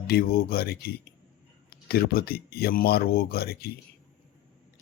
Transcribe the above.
RDO గారికి, Tirupati MRO గారికి.